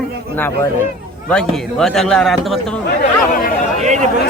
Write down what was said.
না, ভয় নেই। ভয় কি? ভয় থাকলে আর আনতে পারতাম না।